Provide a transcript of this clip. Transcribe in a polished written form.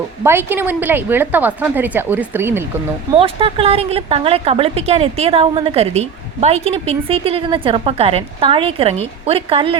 ബൈക്കിന് മുൻപിലായി വെളുത്ത വസ്ത്രം ധരിച്ച ഒരു സ്ത്രീ നിൽക്കുന്നു. മോഷ്ടാക്കളാരെങ്കിലും തങ്ങളെ കബളിപ്പിക്കാൻ എത്തിയതാവുമെന്ന് കരുതി ബൈക്കിന് പിൻസീറ്റിലിരുന്ന ചെറുപ്പക്കാരൻ താഴേക്കിറങ്ങി ഒരു കല്ല്.